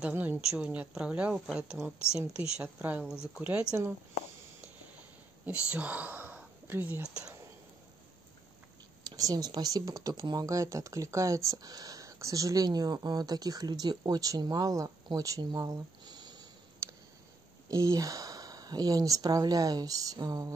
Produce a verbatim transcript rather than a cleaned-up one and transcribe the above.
Давно ничего не отправляла, поэтому семь тысяч отправила за курятину. И все. Привет. Всем спасибо, кто помогает, откликается. К сожалению, таких людей очень мало, очень мало. И я не справляюсь.